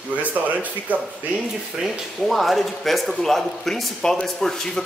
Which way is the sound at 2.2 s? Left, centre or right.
Centre.